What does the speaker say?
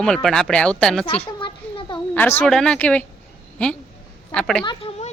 કોમલ, પણ આપણે આવતા નથી. આરસોડા ના કહેવાય હે આપણે.